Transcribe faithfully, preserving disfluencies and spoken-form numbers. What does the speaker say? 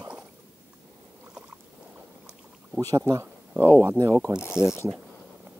Usiadł na... O, ładny okoń rzeczny.